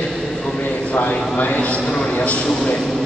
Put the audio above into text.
Come fa il maestro, riassume.